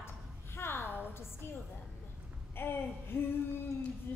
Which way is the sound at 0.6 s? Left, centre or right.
Left.